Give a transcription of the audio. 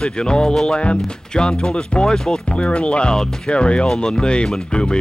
In all the land, John told his boys both clear and loud, carry on the name and do me.